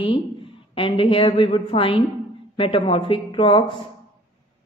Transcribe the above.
And here we would find metamorphic rocks.